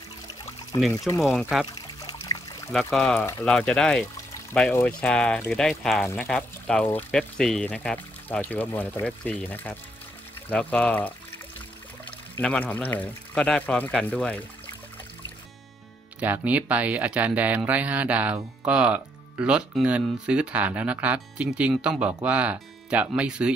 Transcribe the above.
1 ชั่วโมงครับ แล้วก็เราจะได้ไบโอชาหรือได้ถ่านนะครับ เตาเป๊ปซีนะครับ เตาชีวมวลเตาเป๊ปซีนะครับ แล้วก็ น้ำมันหอมระเหยก็ได้พร้อมกันด้วย จากนี้ไปอาจารย์แดงไร่5ดาวก็ลดเงินซื้อถ่านแล้วนะครับ จริงๆต้องบอกว่าจะไม่ซื้อ